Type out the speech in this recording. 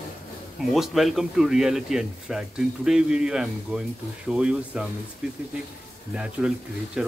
Most welcome to Reality and Fact. In today's video, I am going to show you some specific natural creature.